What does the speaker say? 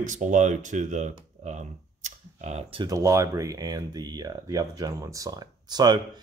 Links below to the library and the other gentleman's site. So.